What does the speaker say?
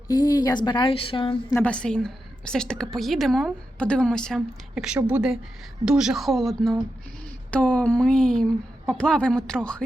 І я збираюся на басейн. Все ж таки поїдемо, подивимося, якщо буде дуже холодно, то ми поплаваємо трохи.